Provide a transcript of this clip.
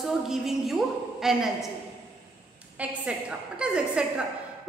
Giving you energy, etc. What is etc.?